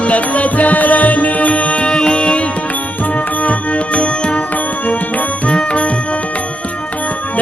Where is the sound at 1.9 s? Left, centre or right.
Left.